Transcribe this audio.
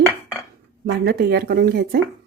भांडं तयार करून घ्यायचं आहे.